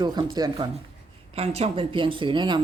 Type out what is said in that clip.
ดูคำเตือนก่อน ทางช่องเป็นเพียงสื่อแนะนำ